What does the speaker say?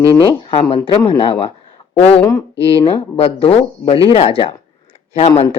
हा मंत्र म्हणावा. ओम येन बद्धो बलिराजा ह्या मंत्र.